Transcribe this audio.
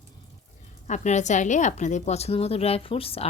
আপনারা চাইলে আপনাদের পছন্দ মতো ড্রাই ফ্রুটস।